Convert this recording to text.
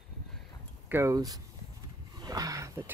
Goes the